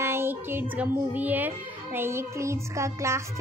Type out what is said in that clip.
ये किड्स का मूवी है, ये किड्स का क्लास।